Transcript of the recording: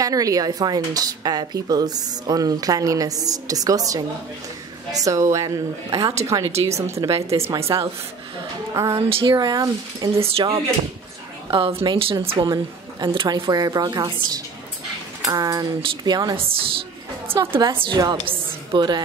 Generally, I find people's uncleanliness disgusting. So I had to kind of do something about this myself. And here I am in this job of maintenance woman and the 24-hour broadcast. And to be honest, it's not the best of jobs, but